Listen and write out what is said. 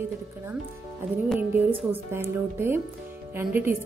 ചെയ്തെടുക്കണം. അതിനു വേണ്ടി ഒരു സോസ് പാനിലോട്ട് 2 ടീസ്പൂൺ.